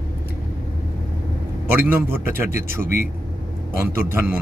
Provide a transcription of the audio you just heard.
অরিন্দম ভট্টাচার্যের ছবি অন্তর্ধান।